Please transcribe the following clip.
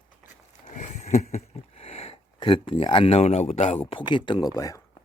그랬더니 안 나오나 보다 하고 포기했던 거 봐요.